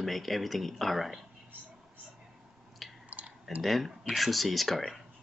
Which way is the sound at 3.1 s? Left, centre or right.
Right.